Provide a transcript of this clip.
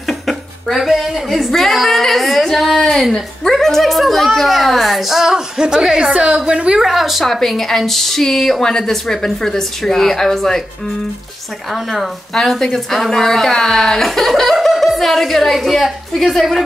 Ribbon is done. Ribbon is done. Ribbon takes the longest. Gosh. Oh, okay, so when we were out shopping and she wanted this ribbon for this tree, I was like, She's like, I don't know. I don't think it's gonna work out. It's not a good idea because I would have